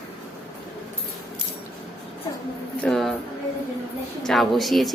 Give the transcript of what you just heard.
তো চা বসিয়েছি।